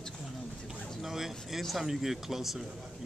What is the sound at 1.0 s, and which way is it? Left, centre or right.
A man's voice, centre.